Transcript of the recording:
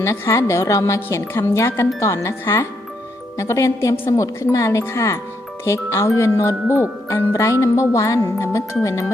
นะคะ เดี๋ยวเรามาเขียนคำยากกันก่อนนะคะ นักเรียนเตรียมสมุดขึ้นมาเลยค่ะ Take out your notebook and write number one, number two and number